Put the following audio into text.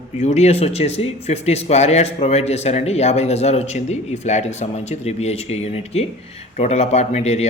UDS వచ్చేసి 50 square yards provide చేశారండి. 50 గజాలు వచ్చింది ఈ ఫ్లాట్కి సంబంధించి 3 BHK యూనిట్కి. Total apartment area.